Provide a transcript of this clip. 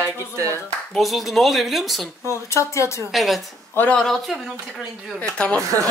Gitti. Bozuldu. Ne oluyor biliyor musun? Ne oldu? Çat diye atıyor. Evet. Ara ara atıyor, ben onu tekrar indiriyorum. Tamam.